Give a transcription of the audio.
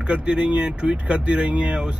करती रही हैं, ट्वीट करती रही हैं। उस।